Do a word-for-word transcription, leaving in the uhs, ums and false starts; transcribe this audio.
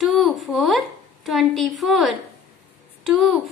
Two four twenty-four. Two.